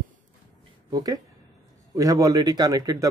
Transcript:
Okay, we have already connected the